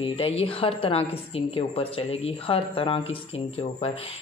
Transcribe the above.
है। ये हर तरह की स्किन के ऊपर चलेगी, हर तरह की स्किन के ऊपर।